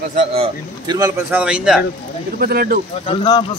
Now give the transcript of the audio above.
తిరుమల ప్రసాదం అయిందా? తిరుపతి లడ్డు.